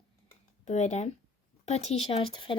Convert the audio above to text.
Böyle pati işareti falan.